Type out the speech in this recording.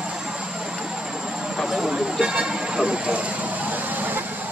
That's all.